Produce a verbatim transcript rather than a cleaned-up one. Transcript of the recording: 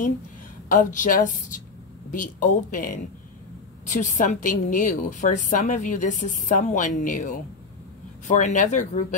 Of just be open to something new. For some of you, this is someone new. For another group